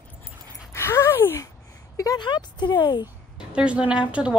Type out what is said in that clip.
Hi! You got hops today. There's Luna after the